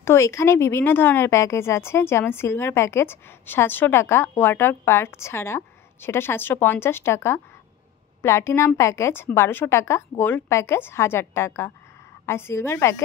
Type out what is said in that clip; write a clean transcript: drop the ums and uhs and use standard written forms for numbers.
তো এখানে বিভিন্ন ধরনের প্যাকেজ আছে, যেমন সিলভার প্যাকেজ 700 টাকা, ওয়াটার পার্ক ছাড়া সেটা 750 টাকা, প্লাটিনাম প্যাকেজ 1200 টাকা, গোল্ড প্যাকেজ 1000 টাকা আর সিলভার প্যাকেজ।